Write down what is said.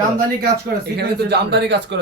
জামদানি কাজ করা, এখানে কিন্তু জামদানি কাজ করা।